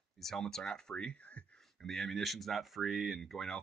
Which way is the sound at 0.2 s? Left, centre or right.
Centre.